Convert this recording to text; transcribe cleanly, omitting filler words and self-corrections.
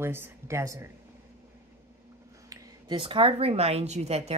Desert. This card reminds you that there